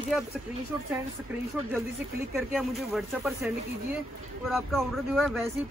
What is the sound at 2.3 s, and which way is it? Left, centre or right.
Speech, centre.